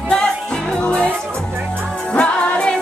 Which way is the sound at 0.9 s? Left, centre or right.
Left.